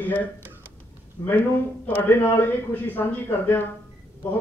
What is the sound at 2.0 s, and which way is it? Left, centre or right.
A man's voice, left.